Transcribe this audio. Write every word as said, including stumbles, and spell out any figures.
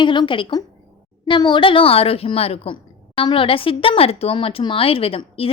கிடைக்கும், நம்ம உடலும் ஆரோக்கியமாக இருக்கும். நம்மளோட சித்த மருத்துவம் மற்றும் ஆயுர்வேதம் இது.